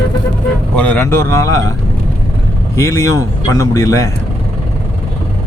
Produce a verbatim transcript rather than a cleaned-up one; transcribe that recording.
ஒரு ரெண்டு ஒரு நாளாக ஹீலியும் பண்ண முடியல.